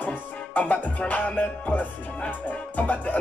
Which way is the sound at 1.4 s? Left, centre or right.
Left.